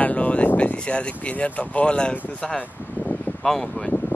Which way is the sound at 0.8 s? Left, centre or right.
Left.